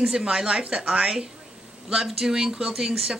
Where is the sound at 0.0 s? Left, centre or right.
Centre.